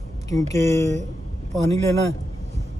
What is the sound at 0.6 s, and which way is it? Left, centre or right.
Speech, centre.